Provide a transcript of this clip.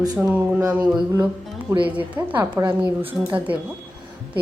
রসুনগুলো আমি ওইগুলো পুড়ে যেতে তারপর আমি রসুনটা দেবো। তো।